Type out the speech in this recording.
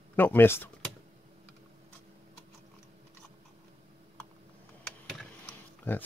Not missed. That's